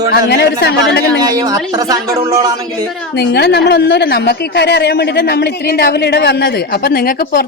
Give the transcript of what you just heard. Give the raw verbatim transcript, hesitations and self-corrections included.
അങ്ങനെ ഒരു സങ്കടം ഉണ്ടെങ്കിൽ നിങ്ങൾ അത്ര സങ്കടമുള്ളവളാണെങ്കിൽ നിങ്ങൾ നമ്മളൊന്നുമില്ല, നമുക്ക് ഈ കാര്യം അറിയാൻ വേണ്ടിട്ട് നമ്മൾ ഇത്രയും രാവിലെ ഇവിടെ വന്നത്. അപ്പൊ നിങ്ങൾക്ക്.